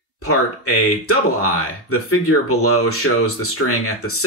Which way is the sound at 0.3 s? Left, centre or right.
Left.